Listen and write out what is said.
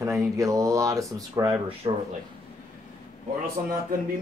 And I need to get a lot of subscribers shortly, or else I'm not going to be